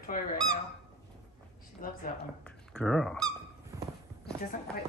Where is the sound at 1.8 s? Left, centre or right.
Left.